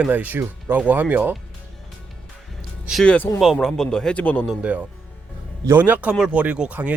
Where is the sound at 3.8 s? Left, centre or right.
Centre.